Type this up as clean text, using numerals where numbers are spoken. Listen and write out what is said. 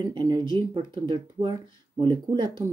Energjinë për të ndërtuar molekula të.